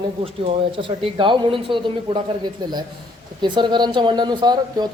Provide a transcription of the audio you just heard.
अनेक गोष्टी व्हाव्या याच्यासाठी गाव म्हणून सुद्धा तुम्ही पुढाकार घेतलेला आहे. तर केसरकरांच्या म्हणण्यानुसार किंवा.